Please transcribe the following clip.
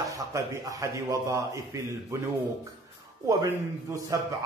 التحق بأحد وظائف البنوك، ومنذ 7.